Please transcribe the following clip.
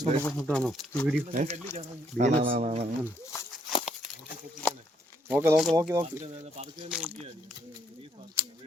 Video. നോക്ക് നോക്ക് നോക്കി നോക്കി.